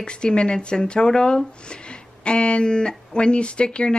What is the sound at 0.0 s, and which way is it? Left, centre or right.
Speech, left.